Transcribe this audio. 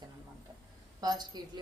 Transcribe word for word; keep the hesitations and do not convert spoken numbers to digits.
అనమాట. ఫాస్ట్కి ఇడ్లీ.